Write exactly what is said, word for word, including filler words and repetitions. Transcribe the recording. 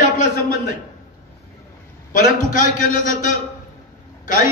आपला संबंध नाही. परंतु काय केलं जातं? काही.